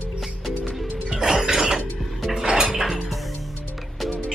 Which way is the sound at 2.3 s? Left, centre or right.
Centre.